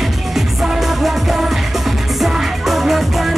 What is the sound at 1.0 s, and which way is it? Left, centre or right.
Music, centre.